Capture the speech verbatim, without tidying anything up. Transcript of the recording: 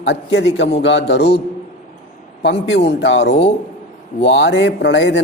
అత్యధికముగా దరూద్ పంపి ఉంటారో వారే ప్రళయ.